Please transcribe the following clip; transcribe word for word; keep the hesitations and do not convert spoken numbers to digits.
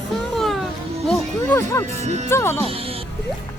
콩불. 와, 콩불 사람 진짜 많아.